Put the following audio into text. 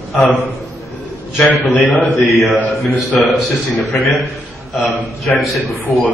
James Merlino, the Minister assisting the Premier. James said before